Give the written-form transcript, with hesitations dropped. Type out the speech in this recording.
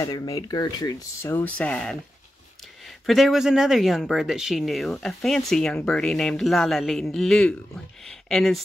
Made Gertrude so sad. For there was another young bird that she knew, a fancy young birdie named LaLiLu. And